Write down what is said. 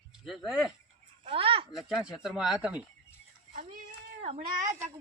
જયેશભાઈ. હા. એટલે ક્યાં ક્ષેત્રમાં આવ્યા તમે? અમે હમણાં આયા.